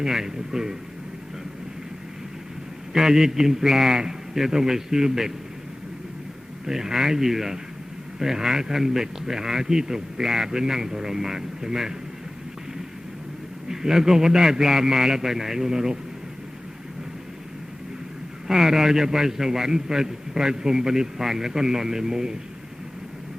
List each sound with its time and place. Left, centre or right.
0.0 s a man's voice: centre
2.9 s a man's voice: centre
6.7 s a man's voice: centre
13.7 s a man's voice: centre
18.4 s a man's voice: centre